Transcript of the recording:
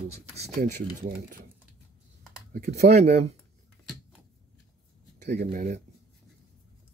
Those extensions went. I could find them. Take a minute.